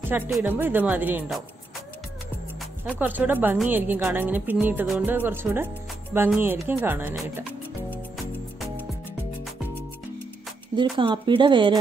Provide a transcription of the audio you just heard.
ചട്ടി ഇടുമ്പോൾ ഇതുമാതിരി ഉണ്ടാവും. അത് കുറച്ചുകൂടെ ഭംഗിയായിരിക്കും കാണാൻ. ഇങ്ങനെ പിന്നിട്ടത് കൊണ്ട് കുറച്ചുകൂടെ ഭംഗിയായിരിക്കും കാണാനായിട്ട്. ഇതൊരു കാപ്പിയുടെ വേരാണ്.